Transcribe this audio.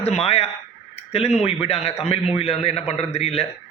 அடுத்து மாயா தெலுங்கு மூவி போயிட்டாங்க. தமிழ் மூவியில் வந்து என்ன பண்ணுறதுன்னு தெரியல.